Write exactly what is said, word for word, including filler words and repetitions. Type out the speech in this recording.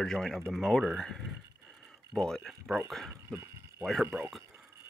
Joint of the motor bullet broke. The wire broke.